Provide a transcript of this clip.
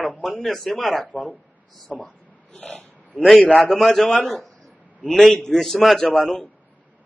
મનને શેમાં રાખવાનું? સમાધિ. નહીં રાગમાં જવાનું, નહીં દ્વેષમાં જવાનું.